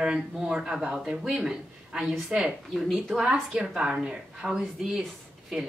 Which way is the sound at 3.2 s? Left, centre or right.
Centre.